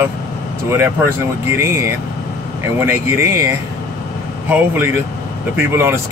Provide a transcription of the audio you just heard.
To where that person would get in, and when they get in, hopefully the people on the